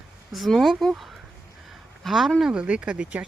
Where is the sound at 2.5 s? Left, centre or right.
Centre.